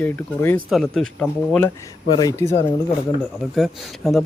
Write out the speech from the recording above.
ആയിട്ട് കുറേ സ്ഥലത്ത് ഇഷ്ടംപോലെ വെറൈറ്റി സാധനങ്ങൾ കിടക്കുന്നുണ്ട്. അതൊക്കെ എന്താ.